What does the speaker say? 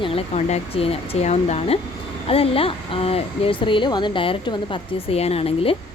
ഞങ്ങളെ കോൺടാക്ട് ചെയ്യാവുന്നതാണ്. അതല്ല, നഴ്സറിയിൽ വന്ന് ഡയറക്റ്റ് വന്ന് പർച്ചേസ് ചെയ്യാനാണെങ്കിൽ.